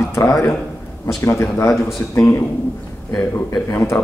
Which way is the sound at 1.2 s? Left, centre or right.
Left.